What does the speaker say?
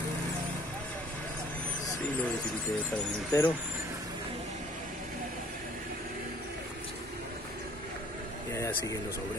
Siglo XVII para Montero. Y allá siguen los obreros.